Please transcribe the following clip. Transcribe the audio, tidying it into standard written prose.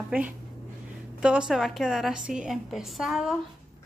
Todo se va a quedar así empezado.